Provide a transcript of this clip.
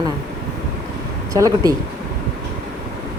செல்லக்குட்டி.